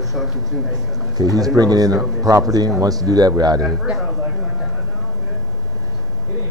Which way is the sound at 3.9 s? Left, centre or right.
Centre.